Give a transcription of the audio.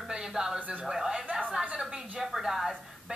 Million as well. And that's not going to be jeopardized.